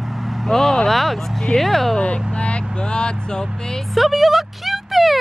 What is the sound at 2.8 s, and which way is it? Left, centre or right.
Speech, left.